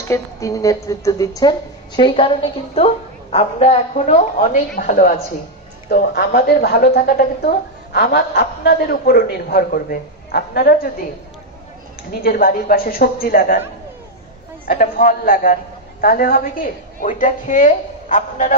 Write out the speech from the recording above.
তিনি নেতৃত্ব দিচ্ছেন, সেই কারণে কিন্তু আমরা এখনো অনেক ভালো আছি। তো আমাদের ভালো থাকাটা কিন্তু আপনাদের উপরও নির্ভর করবে। আপনারা যদি নিজের বাড়ির পাশে সবজি লাগান, একটা ফল লাগান, তাহলে হবে কি, ওইটা খেয়ে আপনারা।